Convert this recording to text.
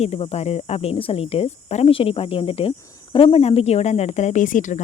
சேர்த்து வைப்பாரு அப்படின்னு சொல்லிட்டு பரமேஸ்வரி பாட்டி வந்துட்டு ரொம்ப நம்பிக்கையோடு அந்த இடத்துல பேசிகிட்டு இருக்காங்க.